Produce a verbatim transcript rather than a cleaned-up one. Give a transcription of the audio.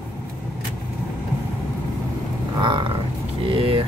Ah, okey.